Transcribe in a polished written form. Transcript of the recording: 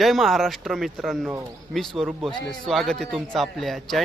जय महाराष्ट्र मित्रांनो, मी स्वरूप भोसले, स्वागत आहे तुमचं आपल्या.